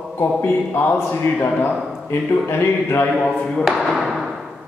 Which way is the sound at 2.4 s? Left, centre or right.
Left.